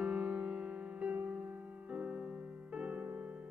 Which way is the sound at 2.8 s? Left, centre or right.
Right.